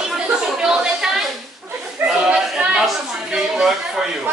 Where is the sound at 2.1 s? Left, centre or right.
Centre.